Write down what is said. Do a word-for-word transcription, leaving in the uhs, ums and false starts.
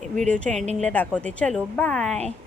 व्हिडिओच्या एंडिंगला दाखवते. चलो, बाय.